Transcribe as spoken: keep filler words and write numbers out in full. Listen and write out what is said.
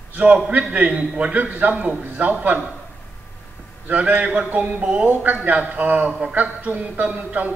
Do quyết định của Đức Giám mục Giáo phận, giờ đây con công bố các nhà thờ và các trung tâm trong.